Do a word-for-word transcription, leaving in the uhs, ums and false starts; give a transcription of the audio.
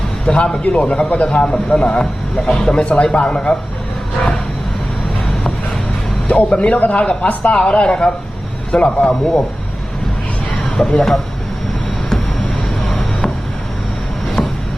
จะทานแบบยุโรปนะครับ ก็จะทานแบบหนาๆนะครับ จะไม่สไลด์บางนะครับ จะอบแบบนี้แล้วก็ทานกับพาสต้าก็ได้นะครับสำหรับหมูอบ แบบนี้นะครับ